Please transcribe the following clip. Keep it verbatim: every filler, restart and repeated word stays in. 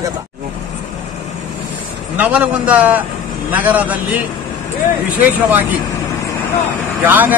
ನವಲಗುಂದ ನಗರದಲ್ಲಿ ವಿಶೇಷವಾಗಿ ಜಾಗ.